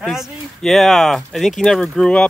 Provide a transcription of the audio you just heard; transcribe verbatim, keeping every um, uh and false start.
Has he? Yeah, I think he never grew up.